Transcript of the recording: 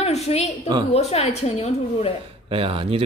的水都给我算的清清楚楚的。哎呀，你这。